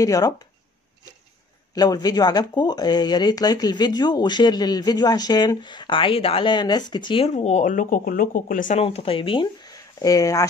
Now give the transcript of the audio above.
يا رب. لو الفيديو عجبكم يا ريت like للفيديو و share للفيديو عشان أعيد على ناس كتير وأقول لكم كلكم كل سنة وأنتم طيبين.